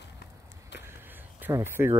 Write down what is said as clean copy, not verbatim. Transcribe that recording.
Trying to figure